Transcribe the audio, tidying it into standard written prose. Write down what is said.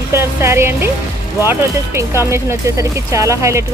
Colour sari అండి. Water వచ్చేసి pink combination వచ్చేసరికి చాలా హైలైట్.